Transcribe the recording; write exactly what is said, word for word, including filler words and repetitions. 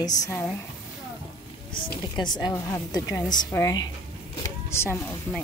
Because I will have to transfer some of my